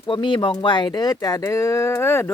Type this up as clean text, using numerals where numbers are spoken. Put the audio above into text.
บ่มีหม่องไว้เด้อจ้าเด้อ